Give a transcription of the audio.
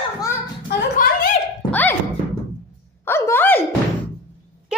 अबे कॉलगेट, ओए ओ गोल।